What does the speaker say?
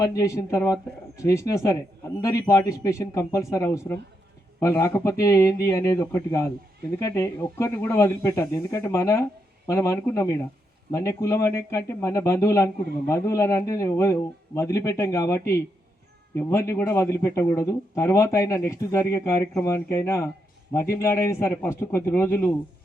పని చేసిన తర్వాత చేసినా సరే అందరి పార్టిసిపేషన్ కంపల్సరీ అవసరం. వాళ్ళు రాకపోతే ఏంది అనేది ఒక్కటి కాదు, ఎందుకంటే ఒక్కరిని కూడా వదిలిపెట్టద్దు. ఎందుకంటే మనం అనుకున్నాం ఈడ మన కులం అనే కంటే మన బంధువులు అనుకుంటున్నాం. బంధువులు అని అంటే వదిలిపెట్టాం కాబట్టి ఎవరిని కూడా వదిలిపెట్టకూడదు. తర్వాత అయినా నెక్స్ట్ జరిగే కార్యక్రమానికైనా బతిమలాడైనా సరే ఫస్ట్ కొద్ది రోజులు.